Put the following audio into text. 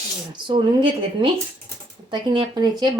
सोलून घेतलेत मी. आता की नाही आपण याचे.